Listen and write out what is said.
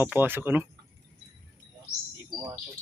Papasok ano? Hindi pumasok.